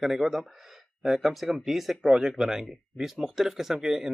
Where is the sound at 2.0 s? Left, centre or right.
Centre.